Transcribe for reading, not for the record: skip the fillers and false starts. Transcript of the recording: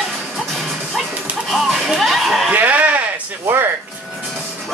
Yes, it worked.